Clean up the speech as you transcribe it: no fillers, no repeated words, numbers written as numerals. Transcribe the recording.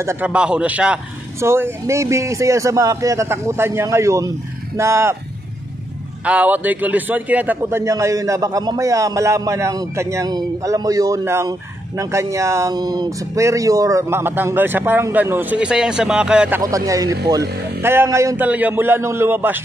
Nagtatrabaho na siya. So maybe isa yan sa mga kinatatakutan niya ngayon na what do you call this one? Kinatakutan niya ngayon na baka mamaya malaman ng kanyang, alam mo yun, ng kanyang superior, matanggal siya, parang ganun. So isa yan sa mga kinatakutan ngayon ni Paul. Kaya ngayon talaga mula nung lumabas